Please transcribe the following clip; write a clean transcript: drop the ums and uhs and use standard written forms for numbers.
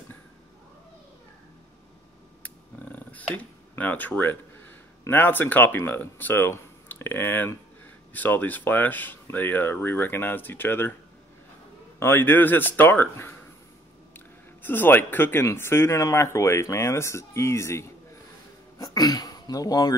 See, now it's red. Now it's in copy mode. So, and you saw these flash, they re-recognized each other. All you do is hit start. This is like cooking food in a microwave, man. This is easy. No longer.